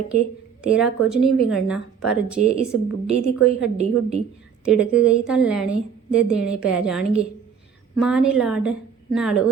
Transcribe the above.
کے تیرا کجھ نہیں وگڑنا، پر جے اس بڈھی دی کوئی ہڈی ہڈی تڑک گئی تاں لینے دے دینے پے جان گے۔ ماں نے لاڈ نال۔